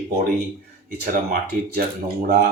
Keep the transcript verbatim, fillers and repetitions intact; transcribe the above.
পড়ে, এছাড়া মাটির যা নোংরা।